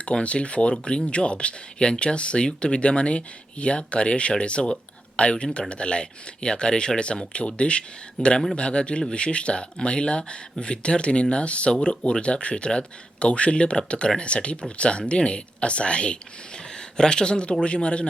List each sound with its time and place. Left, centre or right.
0.0 s speech: left